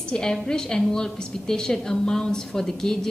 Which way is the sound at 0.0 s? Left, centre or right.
Centre.